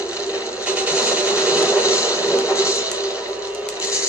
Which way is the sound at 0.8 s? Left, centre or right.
Centre.